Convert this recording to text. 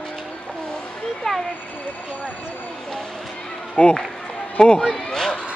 고기 자를 것 같은데. 오, 오.